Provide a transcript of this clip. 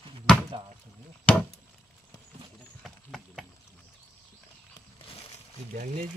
Bag নিয়ে।